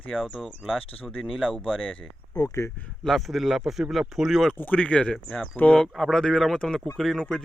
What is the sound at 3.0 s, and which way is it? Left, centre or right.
Speech, centre.